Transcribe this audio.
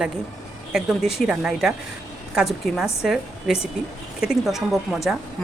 লাগে। একদম দেশি রান্না এটা, কাজলকি মাছের রেসিপি, খেতে কিন্তু অসম্ভব মজা।